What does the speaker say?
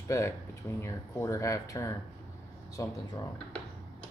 Spec between your quarter half turn, something's wrong.